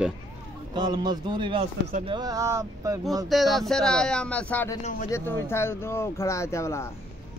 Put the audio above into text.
کل مزدوری واسطے سݙے ہوئے آپ۔ کتے دا سر آیا میں 9:30 بجے، توں اتھاں او کھڑا ہے تے والا۔